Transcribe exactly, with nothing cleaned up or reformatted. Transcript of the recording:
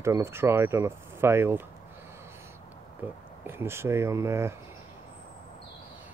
And I've tried and I've failed, but you can see on there.